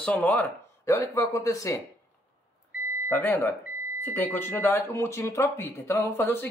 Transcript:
Sonora. E olha o que vai acontecer. Tá vendo? Olha? Se tem continuidade, o multímetro apita. Então nós vamos fazer o seguinte.